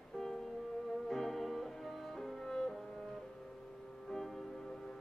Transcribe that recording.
(no speech)